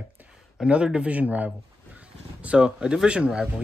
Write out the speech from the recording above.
Another division rival. So, a division rival.